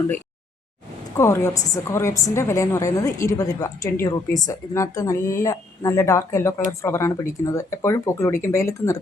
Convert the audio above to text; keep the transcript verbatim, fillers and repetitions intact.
കോറിയോപ്സിസ്. കോറിയോപ്സിന്റെ വിലയെന്ന് പറയുന്നത് ഇരുപത് രൂപ, ട്വൻറ്റി റുപ്പീസ്. ഇതിനകത്ത് നല്ല നല്ല dark yellow colour ഫ്ലവറാണ് പിടിക്കുന്നത്. എപ്പോഴും പൂക്കൾ പിടിക്കും. വെയിലത്ത് നിർത്തി.